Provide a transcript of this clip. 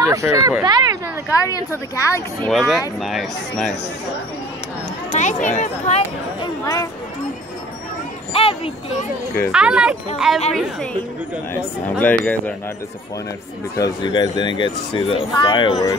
Your favorite part? Better than the Guardians of the Galaxy. Was it? Nice, nice. My favorite part is where everything. Good. I like everything. Nice. I'm glad you guys are not disappointed because you guys didn't get to see the fireworks.